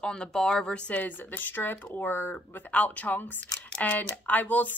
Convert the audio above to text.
on the bar versus the strip or without chunks. And I will